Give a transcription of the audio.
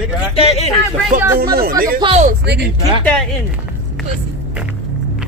Keep that energy. Bring y'all's motherfucking poles, nigga. Keep that energy. Pussy.